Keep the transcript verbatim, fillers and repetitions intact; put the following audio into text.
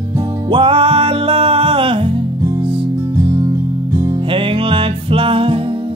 White lies hang like flies.